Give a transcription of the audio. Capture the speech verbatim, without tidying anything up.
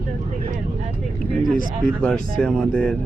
এই যে স্পিড বাড়ছে আমাদের।